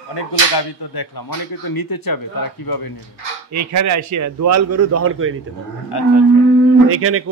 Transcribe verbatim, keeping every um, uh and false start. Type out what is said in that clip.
অনেকগুলো গাভী তো দেখলাম, অনেকে তো নিতে চাবে, তারা কিভাবে নেবে? এইখানে আসিয়া দোয়াল গরু দহন করে নিতে পারবে। আচ্ছা আচ্ছা। এখানে।